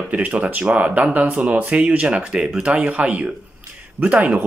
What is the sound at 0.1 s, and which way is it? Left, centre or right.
Speech, right.